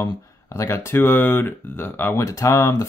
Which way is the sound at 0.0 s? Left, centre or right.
Left.